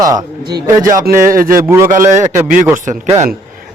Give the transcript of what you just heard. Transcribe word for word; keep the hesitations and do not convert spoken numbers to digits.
এই যে আপনি এই যে বুড়োকালে একটা বিয়ে করছেন কেন?